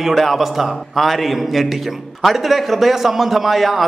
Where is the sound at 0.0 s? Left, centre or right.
Centre.